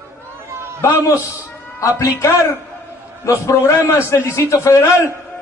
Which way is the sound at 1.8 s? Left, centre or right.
Left.